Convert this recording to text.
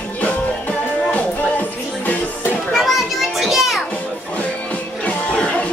I know, but usually there's a flavor. I want to do it to you.